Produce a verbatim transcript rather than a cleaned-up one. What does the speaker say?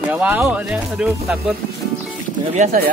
Nggak mau dia, aduh takut. Nggak biasa ya.